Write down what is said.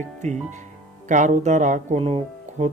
ব্যক্তি কারো দ্বারা কোনো।